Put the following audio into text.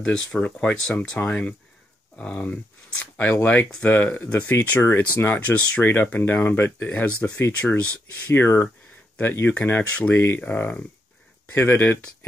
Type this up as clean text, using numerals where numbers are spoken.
This for quite some time. I like the feature. It's not just straight up and down, but it has the features here that you can actually pivot it.